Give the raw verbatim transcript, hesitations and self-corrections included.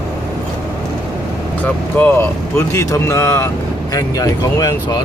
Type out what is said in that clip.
ครับก็พื้นที่ทำนาแห่งใหญ่ของแม่ฮ่องสอน